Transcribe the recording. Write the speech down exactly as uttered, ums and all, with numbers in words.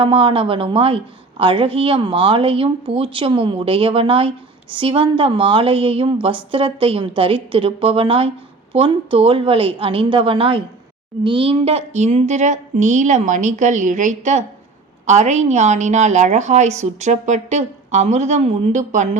நிறமானவனுமாய், அழகிய மாலையும் பூச்சமும் உடையவனாய், சிவந்த மாலையையும் வஸ்திரத்தையும் தரித்திருப்பவனாய், பொன் தோள்வளை அணிந்தவனாய், நீண்ட இந்திர நீல மணிகள் இழைத்த அரைஞாணினால் அழகாய்ச் சுற்றப்பட்டு அமிர்தம் உண்டு பண்ணு.